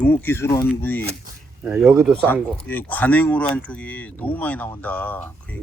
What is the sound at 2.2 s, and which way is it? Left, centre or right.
Speech, centre.